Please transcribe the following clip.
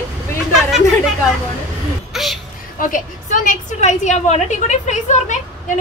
വീണ്ടും ഒരെണ്ണം എടുക്കാൻ പോണ്. Okay, so next try ചെയ്യാൻ പോണ്. ടീക്കുട്ടി ഫേസ് പറഞ്ഞേ. ഞാൻ.